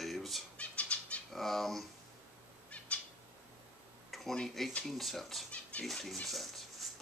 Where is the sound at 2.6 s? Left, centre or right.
Left.